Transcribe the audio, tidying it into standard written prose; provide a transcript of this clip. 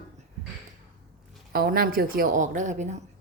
เอาน้ำเขียวๆ ออกเด้อค่ะพี่น้อง